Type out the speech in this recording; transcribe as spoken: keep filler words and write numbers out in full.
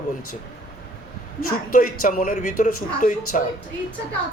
বলছে। সুপ্ত ইচ্ছা, মনের ভিতরে সুপ্ত ইচ্ছা। ইচ্ছাটা।